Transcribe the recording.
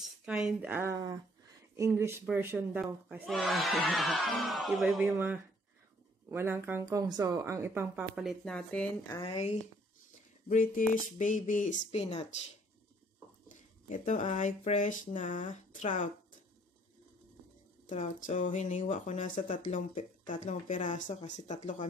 Kind English version daw kasi iba-iba yung mga walang kangkong. So, ang ipangpapalit natin ay British baby spinach. Ito ay fresh na trout. So, hiniwa ko na sa tatlong piraso kasi tatlo kami.